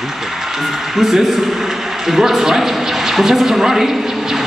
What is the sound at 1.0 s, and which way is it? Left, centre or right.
Speech, centre.